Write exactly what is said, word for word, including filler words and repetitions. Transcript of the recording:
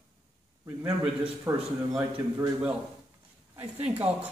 remembered this person and liked him very well. I think I'll